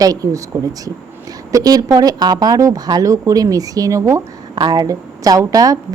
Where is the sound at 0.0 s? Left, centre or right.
Right.